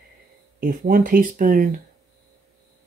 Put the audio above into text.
If 1 teaspoon